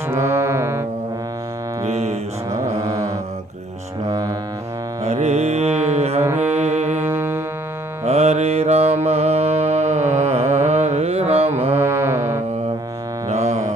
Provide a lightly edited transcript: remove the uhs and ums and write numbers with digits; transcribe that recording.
Krishna Krishna Hare Hare, Hare Rama Hare Rama.